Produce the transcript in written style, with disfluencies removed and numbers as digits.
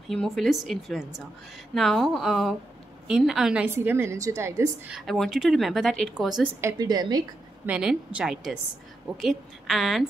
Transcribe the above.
Haemophilus influenza. Now, in Neisseria meningitidis, I want you to remember that it causes epidemic meningitis. Okay, and